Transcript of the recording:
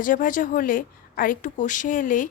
ভাজা ভাজা হলে আর একটু কষে এলেই।